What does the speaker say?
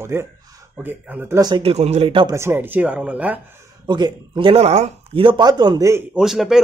Okay, அந்த இடத்துல cycle கொஞ்சம் லைட்டாக பிரச்சனை ஆகிடுச்சு, வேற ஒன்றும் இல்லை. ஓகே, இங்கே என்னன்னா இதை பார்த்து வந்து ஒரு சில பேர்.